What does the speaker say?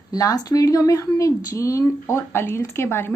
last video में हमने gene और अलील्स के बारे में